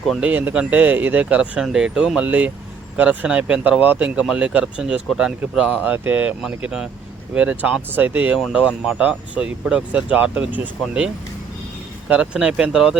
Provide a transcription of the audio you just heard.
ఎందుకంటే ఇదే corruption date. మళ్ళీ కరప్షన్ అయిపోయిన తర్వాత ఇంకా మళ్ళీ కరప్షన్ చేసుకోవడానికి అయితే మనకి వేరే ఛాన్సెస్ అయితే ఏమి ఉండవు అనమాట. సో ఇప్పుడు ఒకసారి జాగ్రత్తగా చూసుకోండి. కరప్షన్ అయిపోయిన తర్వాత.